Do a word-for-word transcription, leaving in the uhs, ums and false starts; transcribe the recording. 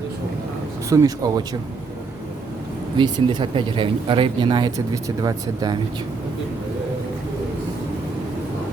Суміш овочів вісімдесят п'ять гривень. Рибні нагетси двісті двадцять дев'ять.